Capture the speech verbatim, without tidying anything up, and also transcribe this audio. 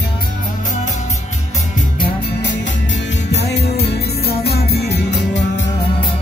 Dengan ini dayung sama biwa.